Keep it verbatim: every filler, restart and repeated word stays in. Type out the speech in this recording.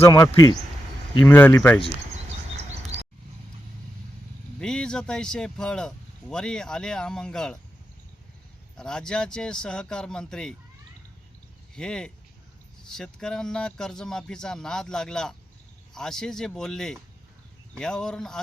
कर्जमाफी ही मिळाली पाहिजे. बीज तैसे फळ, वरी आले अमंगळ. राज्याचे सहकार मंत्री हे शेतकऱ्यांना कर्जमाफीचा नाद लागला असे जे बोलले, यावरून.